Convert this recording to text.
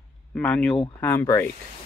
manual handbrake.